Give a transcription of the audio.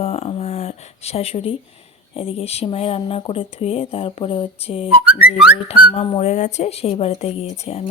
আমার শাশুড়ি এদিকে সিমাই রান্না করে থুয়ে তারপরে হচ্ছে যে বাড়ি ঠাম্মা মরে গেছে সেই বাড়িতে গিয়েছে। আমি।